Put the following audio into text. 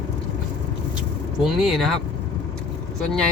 ฝูงนี้นะครับ ส่วนใหญ่